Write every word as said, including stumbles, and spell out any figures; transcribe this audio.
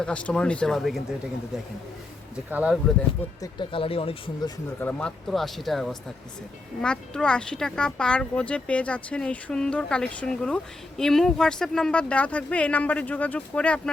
Customer নিতে পারবে কিন্তু এটা কিন্তু দেখেন যে কালারগুলো দেখেন, প্রত্যেকটা কালারই অনেক সুন্দর সুন্দর কালার। মাত্র আশি টাকা গজ থাকতেছে। মাত্র আশি টাকা পার গজে পেয়ে যাচ্ছেন এই সুন্দর কালেকশনগুলো। Imo WhatsApp number দেওয়া থাকবে, এই নাম্বারে যোগাযোগ করে আপনার।